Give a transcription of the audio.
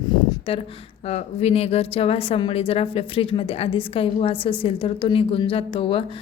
तर विनेगरच्या वासामुळे जर आपल्या फ्रीजमध्ये आधीच काही वास असेल तर तो निघून जातो व.